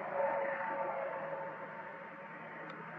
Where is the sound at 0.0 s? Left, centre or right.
Centre.